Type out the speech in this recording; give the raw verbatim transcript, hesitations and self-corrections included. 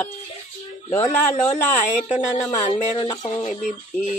Lola, Lola, ito na naman. Meron akong ibi-